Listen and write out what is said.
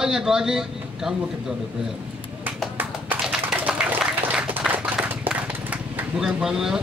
Banyak lagi, kamu ketua DPR. Bukan.